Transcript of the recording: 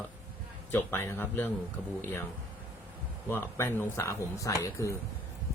จบไปนะครับ เรื่องคาบูเอียง ว่าแป้นองศาผมใส่ก็คือ